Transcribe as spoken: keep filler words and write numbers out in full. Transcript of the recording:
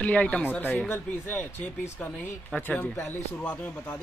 Item होता है, single piece है, छह पीस का नहीं। अच्छा जी, पहले ही शुरुआत में बता।